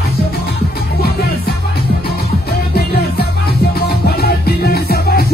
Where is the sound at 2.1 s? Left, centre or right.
Left.